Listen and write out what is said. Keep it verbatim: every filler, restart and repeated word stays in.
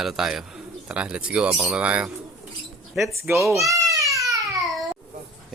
Tayo. Tara, let's go. Abang na tayo. Let's go!